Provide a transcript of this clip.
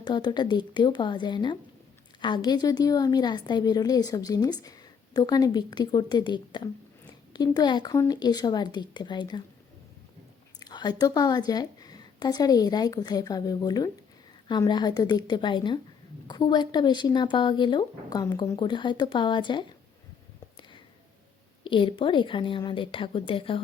অতটা দেখতেও পাওয়া যায় না। আগে যদিও আমি রাস্তায় বেরোলে এসব জিনিস দোকানে বিক্রি করতে দেখতাম, কিন্তু এখন এসব আর দেখতে পাই না। হয়তো পাওয়া যায়, তাছাড়া এরাই কোথায় পাবে বলুন? আমরা হয়তো দেখতে পাই না, খুব একটা বেশি না পাওয়া গেলেও কম কম করে হয়তো পাওয়া যায়। এরপর এখানে আমাদের ঠাকুর দেখা।